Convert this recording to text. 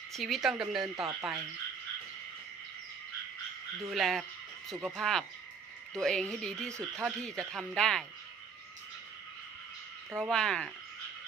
ชีวิตต้องดำเนินต่อไป ดูแลสุขภาพตัวเองให้ดีที่สุดเท่าที่จะทำได้ เพราะว่า